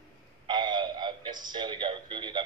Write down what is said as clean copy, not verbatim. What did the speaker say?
I necessarily got recruited. I